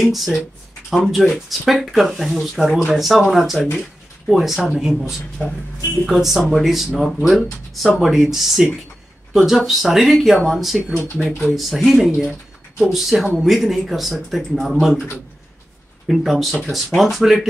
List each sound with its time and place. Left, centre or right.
0.0 s speech: centre
5.4 s speech: left
6.0 s speech: centre
16.1 s speech: centre